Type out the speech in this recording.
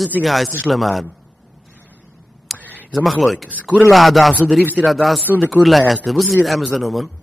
האט זי געהייסן, שלמה אהרן? איז א מחלוקת. קרי לה הדסה, דו רופסט איר הדסה און דקרי לה אסתר. וואס איז איר אמת'ע נאמען?